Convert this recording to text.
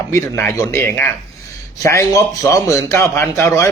มิถุนายนเองอ่ะ ใช้งบ 29,900